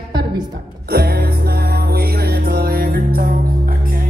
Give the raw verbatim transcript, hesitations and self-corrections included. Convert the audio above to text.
But we start. Last night we let the liquor talk. I can't.